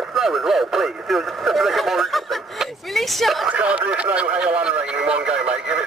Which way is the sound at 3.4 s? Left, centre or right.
Right.